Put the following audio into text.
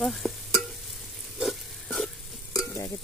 Udah.